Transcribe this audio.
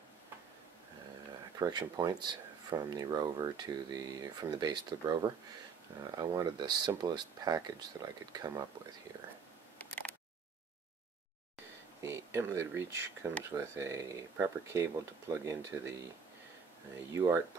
Correction points from the rover to from the base to the rover. I wanted the simplest package that I could come up with here. The Emlid Reach comes with a proper cable to plug into the UART